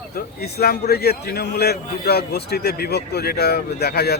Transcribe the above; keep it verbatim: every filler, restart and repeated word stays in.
তো ইসলামপুরে যে তৃণমূলের দুটো গোষ্ঠীতে বিভক্ত যেটা দেখা যাচ্ছে।